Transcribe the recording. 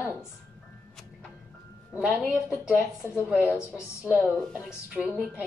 Many of the deaths of the whales were slow and extremely painful.